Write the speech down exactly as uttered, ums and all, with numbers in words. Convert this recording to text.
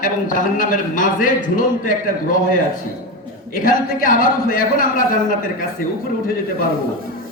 এবং জাহান্নামের মাঝে ঝুলন্ত একটা গ্রহে আছি। এখান থেকে আবার উপরে, এখন আমরা জান্নাতের কাছে উপরে উঠে যেতে পারবো।